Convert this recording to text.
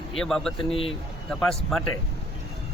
એ બાબતની તપાસ માટે.